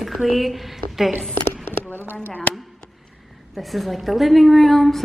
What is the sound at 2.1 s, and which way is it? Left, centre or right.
Speech, left.